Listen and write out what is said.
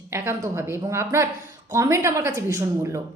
একান্তভাবে, এবং আপনার কমেন্ট আমার কাছে ভীষণ মূল্য।